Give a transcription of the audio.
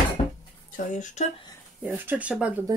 Co jeszcze? Jeszcze trzeba dodać.